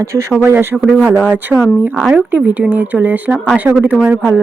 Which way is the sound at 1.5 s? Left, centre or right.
Centre.